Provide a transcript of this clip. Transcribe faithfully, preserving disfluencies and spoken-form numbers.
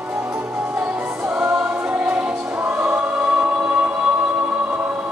Let the storm rage on.